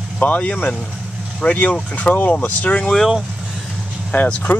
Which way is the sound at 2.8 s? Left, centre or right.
Centre.